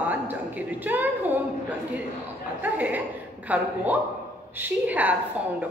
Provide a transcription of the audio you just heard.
Donkey return home, Donkey आता है घर को। She had found a